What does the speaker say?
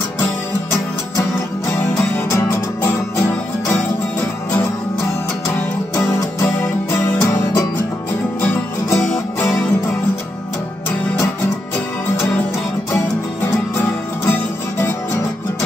(no speech)